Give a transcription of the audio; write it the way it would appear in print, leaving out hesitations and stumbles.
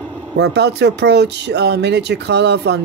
We're about to approach miniature cutoff on